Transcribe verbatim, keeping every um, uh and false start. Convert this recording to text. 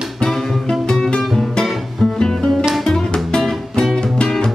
(no speech)